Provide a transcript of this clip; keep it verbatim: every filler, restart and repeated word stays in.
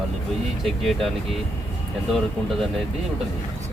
వాళ్ళు పోయి చెక్ చేయడానికి ఎంతవరకు ఉంటుంది అనేది ఉంటుంది.